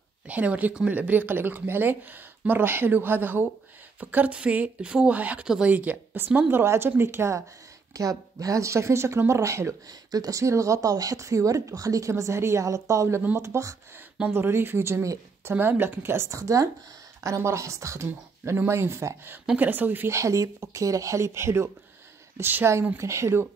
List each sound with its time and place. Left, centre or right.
0.3 s speech: right
6.5 s speech: right
7.9 s speech: right
10.1 s speech: right
12.1 s speech: right
12.6 s speech: right
14.3 s speech: right
15.5 s speech: right
16.3 s speech: right
19.5 s speech: right
20.1 s speech: right
22.4 s speech: right
22.9 s speech: right